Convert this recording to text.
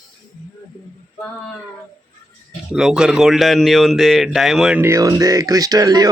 लवकर गोल्डन येऊन दे, डायमंड येऊन दे, क्रिस्टल येऊन.